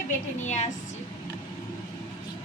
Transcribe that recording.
বেটে নিয়ে আসছি।